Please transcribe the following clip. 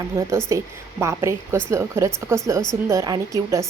म्हणत असते, बापरे, कसलं खरंच कसलं सुंदर आणि क्यूट असं.